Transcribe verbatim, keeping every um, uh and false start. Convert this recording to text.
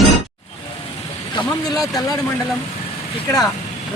ఖమ్మం జిల్లా తల్లాడ మండలం ఇక్కడ.